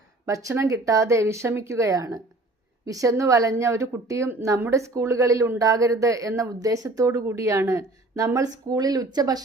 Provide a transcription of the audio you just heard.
ഭക്ഷണം കിട്ടാതെ വിഷമിക്കുകയാണ്. വിശന്നു വലഞ്ഞ ഒരു കുട്ടിയും നമ്മുടെ സ്കൂളുകളിൽ ഉണ്ടാകരുത് എന്ന ഉദ്ദേശത്തോടു കൂടിയാണ് നമ്മൾ സ്കൂളിൽ ഉച്ചഭക്ഷണം.